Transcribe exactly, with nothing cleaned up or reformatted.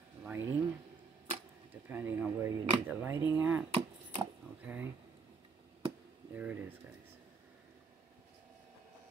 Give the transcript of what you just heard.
Lighting, depending on where you need the lighting at. Okay, there it is, guys.